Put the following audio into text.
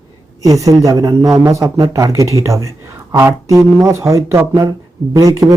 SL যাবে না, 9 মাস আপনার টার্গেট হিট হবে। আর 3 মাস হয়তো আপনার ব্রেক ইভেন।